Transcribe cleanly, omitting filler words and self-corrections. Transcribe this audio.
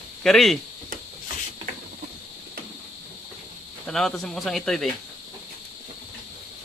Kari. Tanawa to sa mga usang itoy be.